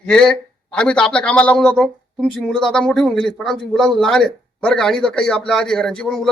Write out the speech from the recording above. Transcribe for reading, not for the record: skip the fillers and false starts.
हे आम्ही तर आपल्या कामाला लागून जातो. तुमची मुलं तर आता मोठी होऊन गेली, पण आमची मुलं अजून लहान आहेत बरं का. आणि तर काही आपल्या अधिकाऱ्यांची पण मुलं.